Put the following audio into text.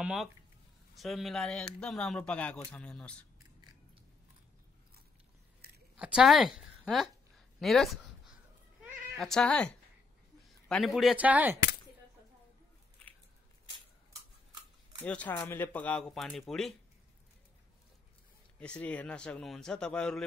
नमक सबै मिलाएर एकदम राम्रो पकाएको छौँ। हेर्नुहोस्, अच्छा है, हाँ नीरज, अच्छा है पानीपुरी, अच्छा है। यो छ हामीले पकाएको पानीपुरी। यसरी हेर्न सक्नुहुन्छ तपाईहरुले।